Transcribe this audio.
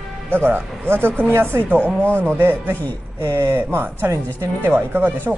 だから割と組みやすいと思うので、ぜひ、まあ、チャレンジしてみてはいかがでしょう。